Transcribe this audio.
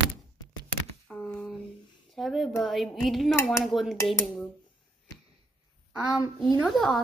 But you do not want to go in the gaming room. You know the